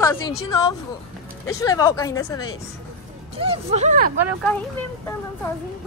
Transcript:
Sozinho de novo. Deixa eu levar o carrinho dessa vez. Agora é o carrinho mesmo que tá andando sozinho.